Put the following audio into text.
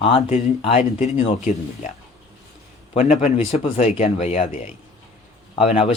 ആരും തിരിഞ്ഞു നോക്കിയതുമില്ല. പൊന്നപ്പൻ വിശപ്പ് സഹിക്കാൻ വയ്യാതെയായി. അവൻ.